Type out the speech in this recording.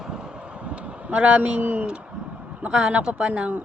Maraming makahanap ka pa ng